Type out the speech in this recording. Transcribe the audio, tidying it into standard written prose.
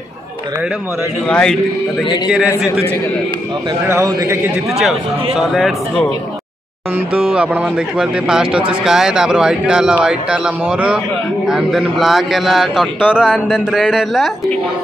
Red, ମୋର ଅଛି white. ତ ଦେଖିବା କିଏ ରେସ୍ ଜିତୁଛି। ଫେଭରେଟ୍ ହଉ, ଦେଖିବା କିଏ ଜିତୁଛି ଆଉ। So let's go. ଦେଖନ୍ତୁ, ଆପଣମାନେ ଦେଖିପାରୁଥିବେ, ଫାଷ୍ଟ ଅଛି ସ୍କାଏ, ତାପରେ ହ୍ୱାଇଟ୍ଟା ହେଲା ମୋର, and then black ହେଲା ଟଟର, and then red ହେଲା।